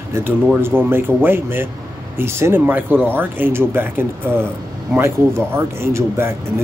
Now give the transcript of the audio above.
That the Lord is going to make a way, man. He's sending Michael the Archangel back in, Michael the Archangel back in.